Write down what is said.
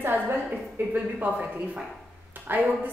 As well, it will be perfectly fine. I hope this